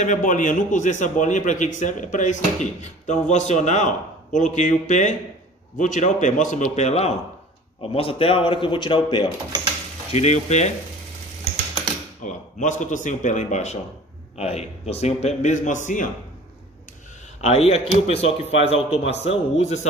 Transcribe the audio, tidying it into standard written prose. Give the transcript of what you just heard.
A bolinha, nunca usei essa bolinha, para que que serve? É para isso daqui. Então vou acionar, ó, coloquei o pé, vou tirar o pé. Mostra o meu pé lá, ó. Ó, mostra até a hora que eu vou tirar o pé, ó. Tirei o pé. Ó lá, mostra que eu tô sem o pé lá embaixo, ó. Aí, tô sem o pé, mesmo assim, ó. Aí aqui o pessoal que faz a automação usa essa